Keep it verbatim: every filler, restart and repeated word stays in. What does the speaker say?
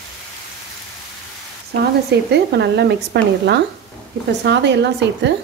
சாதம் சேர்த்து இப்போ நல்லா மிக்ஸ் பண்ணிடலாம். இப்போ சாதம் எல்லாம் சேர்த்து.